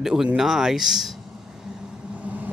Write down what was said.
Doing nice.